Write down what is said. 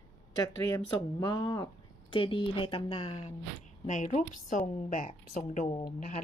จะเตรียมส่งมอบเจดีย์ในตำนานในรูปทรงแบบทรงโดมนะคะ